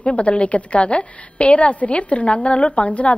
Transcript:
பதிலளிக்கிறதுக்காக பேராசிரியர் திரு நங்கநல்லூர் பஞ்சநாதன்.